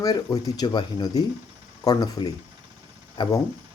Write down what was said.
ঐতিহ্যবাহী নদী কর্ণফুলী এবং।